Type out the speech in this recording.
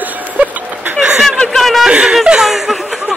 It's never gone on for this long before.